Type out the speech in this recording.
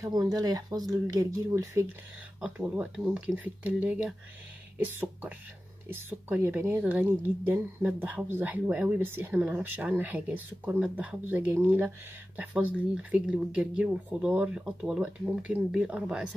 الكمون ده اللي يحفظ لي الجرجير والفجل أطول وقت ممكن في التلاجة. السكر يا بنات غني جدا، مادة حافظه حلوة قوي، بس إحنا ما نعرفش عنها حاجة. السكر مادة حافظه جميلة تحفظ لي الفجل والجرجير والخضار أطول وقت ممكن بالاربع.